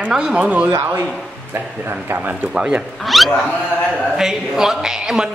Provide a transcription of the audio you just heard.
Em nói với mọi người rồi. Đây, anh cầm anh chuột lỗi nha. Thì mình.